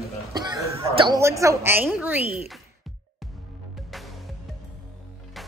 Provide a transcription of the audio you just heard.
Don't look so angry.